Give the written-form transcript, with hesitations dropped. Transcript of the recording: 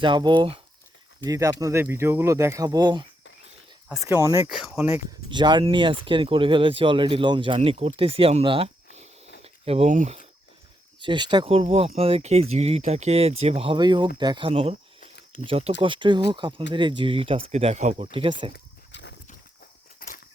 যাব, জিরিতে আপনাদের ভিডিওগুলো দেখাবো। আজকে অনেক অনেক জার্নি আজকে করে ফেলেছি, already long journey করতেছি আমরা, এবং চেষ্টা করব আপনাদেরকে এই জিরিটাকে যেভাবেই হোক দেখানোর, যত কষ্টই হোক আপনাদের এই জিরিটা আজকে দেখাবো, ঠিক আছে?